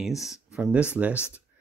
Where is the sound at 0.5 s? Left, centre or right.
Centre.